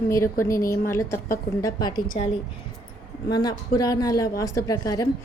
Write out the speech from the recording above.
మీరు కొన్ని నియమాలు తప్పకుండా పాటించాలి. మన పురాణాల వాస్తు ప్రకారం.